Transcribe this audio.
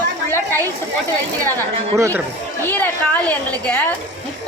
ஃபுல்லாக டைல்ஸ் போட்டு வச்சுக்கிறாங்க. ஈர கால் எங்களுக்கு.